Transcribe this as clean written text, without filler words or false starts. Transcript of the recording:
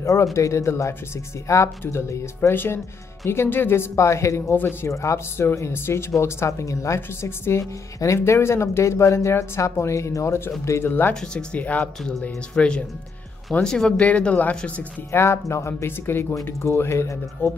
Or updated the Life360 app to the latest version. You can do this by heading over to your app store in the search box, tapping in Life360, and if there is an update button there, tap on it in order to update the Life360 app to the latest version. Once you've updated the Life360 app, now I'm basically going to go ahead and then open